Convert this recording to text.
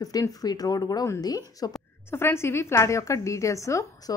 15 feet road కూడా ఉంది. So friends, ఇవి ఫ్లాట్ యొక్క డీటెయిల్స్. సో